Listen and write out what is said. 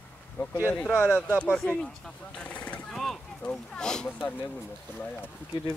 Centrarea, da, parcă-i... Armăsar nebun, la ea.